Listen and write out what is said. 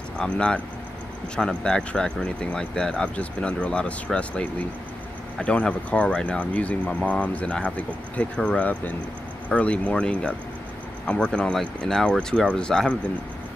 I'm not trying to backtrack or anything like that. I've just been under a lot of stress lately. I don't have a car right now. I'm using my mom's, and I have to go pick her up, and early morning, I'm working on like an hour, 2 hours. I haven't been